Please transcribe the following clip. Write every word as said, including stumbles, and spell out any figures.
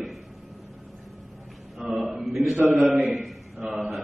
Minister గారిని.